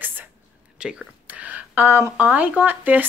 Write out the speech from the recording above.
J. Crew. I got this.